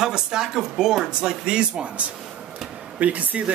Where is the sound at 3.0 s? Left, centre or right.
Right.